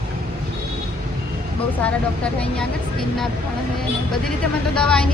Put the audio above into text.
બહુ સારા ડૉક્ટર છે અહીંયા આગળ, સ્કિનના પણ છે અને બધી રીતે મને તો દવા.